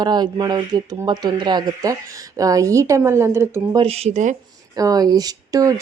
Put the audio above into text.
ಇದು ಮಾಡೋರಿಗೆ ತುಂಬ ತೊಂದರೆ ಆಗುತ್ತೆ. ಈ ಟೈಮಲ್ಲಿ ಅಂದರೆ ತುಂಬ ರಶ್ ಇದೆ. ಎಷ್ಟು.